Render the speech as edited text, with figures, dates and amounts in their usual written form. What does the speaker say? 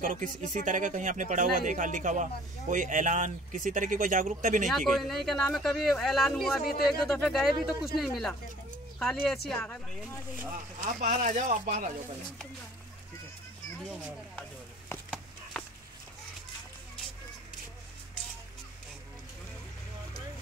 करो। इसी तरह का कहीं आपने पढ़ा हुआ, देखा, लिखा हुआ, कोई ऐलान, किसी तरह की कोई जागरूकता भी नहीं की गई? कोई नहीं, का नाम है, कभी ऐलान हुआ भी तो एक दो दफे गए भी तो कुछ नहीं मिला, खाली ऐसी आ गए। आप बाहर आ जाओ, आप बाहर आ जाओ पहले।